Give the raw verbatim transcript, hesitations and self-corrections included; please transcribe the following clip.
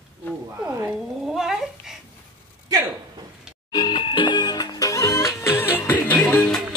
অ' আই। কেন?